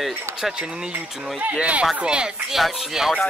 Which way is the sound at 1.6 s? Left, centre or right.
Centre.